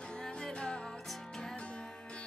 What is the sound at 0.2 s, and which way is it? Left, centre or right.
Music, centre.